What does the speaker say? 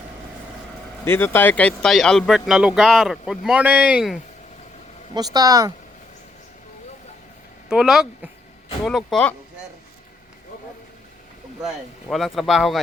Dito tayo kay Tay Albert na lugar. Good morning. Musta? Tulog? Tulog po? Sir. Walang trabaho ngayon.